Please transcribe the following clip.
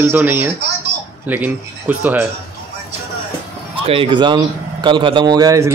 तो नहीं है लेकिन कुछ तो है। इसका एग्ज़ाम कल ख़त्म हो गया है, इसलिए।